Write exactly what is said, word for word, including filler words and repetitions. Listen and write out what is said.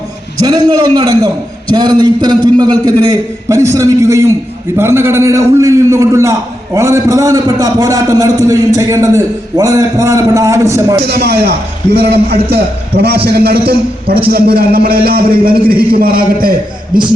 ജനങ്ങളൊന്നടങ്കം ചേർന്ന് ഇത്തരം തിന്മകൾക്കെതിരെ പരിശ്രമിക്കുകയും ഈ ഭരണഘടനയുടെ ഉള്ളിൽ നിന്നുകൊണ്ടുള്ള വളരെ പ്രധാനപ്പെട്ട പോരാട്ടം നടത്തുകയും ചെയ്യേണ്ടത് വളരെ പ്രധാനപ്പെട്ട ആവശ്യമാണ്. വിശദമായ വിവരണം അടുത്ത പ്രഭാഷകൻ നടത്തും. പടച്ചു തമ്പുരാൻ നമ്മളെല്ലാവരെയും അനുഗ്രഹിക്കുമാറാകട്ടെ. ബിസ്മി.